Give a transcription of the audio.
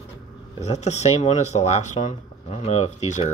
Is that the same one as the last one? I don't know if these are